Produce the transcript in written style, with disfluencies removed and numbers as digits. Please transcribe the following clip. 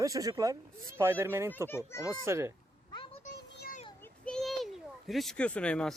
Çocuklar, Spider-Man'in topu ama sarı. Ben burada iniyorum. Yükseğe iniyorum. Nereye çıkıyorsun Eymen?